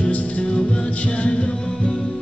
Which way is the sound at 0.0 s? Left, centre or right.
Left.